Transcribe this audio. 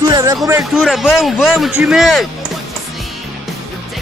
Dá cobertura, vamos, vamos, time!